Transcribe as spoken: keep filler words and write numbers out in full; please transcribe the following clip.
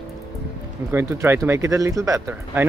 I'm going to try to make it a little better. I